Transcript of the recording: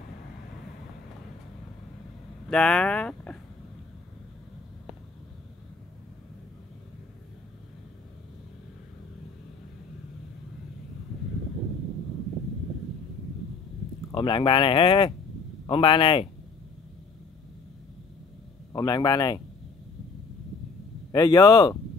Đá. Ôm lại ba này, ê, ôm ba này. Ôm lại ba này. Ê vô.